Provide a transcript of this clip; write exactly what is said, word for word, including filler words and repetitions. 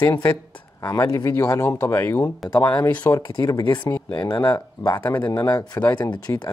حسين فت عمل لي فيديو هل هم طبيعيون. طبعا أنا ماليش صور كتير بجسمي، لأن أنا بعتمد ان أنا في diet and cheat.